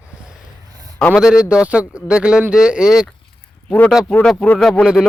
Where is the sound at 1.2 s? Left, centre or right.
Centre.